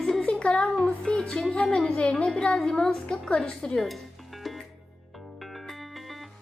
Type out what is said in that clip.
Cevizimizin kararmaması için hemen üzerine biraz limon sıkıp karıştırıyoruz.